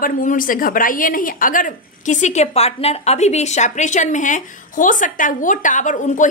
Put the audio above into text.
Movement से घबराइए नहीं। अगर किसी के पार्टनर अभी भी सेपरेशन में है, हो सकता है वो टावर उनको।